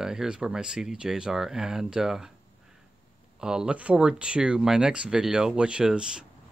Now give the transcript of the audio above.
Here's where my CDJs are, and look forward to my next video, which is